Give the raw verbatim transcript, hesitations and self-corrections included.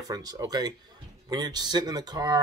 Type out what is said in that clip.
Difference, okay? When you're sitting in the car.